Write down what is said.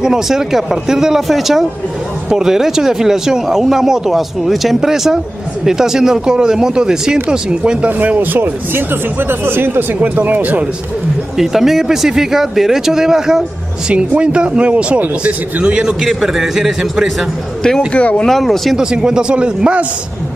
Conocer que a partir de la fecha, por derecho de afiliación a una moto a su dicha empresa, está haciendo el cobro de monto de 150 nuevos soles. ¿150 soles? 150 nuevos soles. Y también especifica derecho de baja, 50 nuevos soles. Entonces, si uno ya no quiere pertenecer a esa empresa, tengo que abonar los 150 soles más.